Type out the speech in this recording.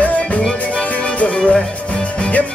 move it to the right. You